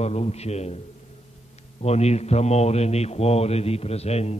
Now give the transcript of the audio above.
Luce, con il tuo amore nei cuori dei presenti.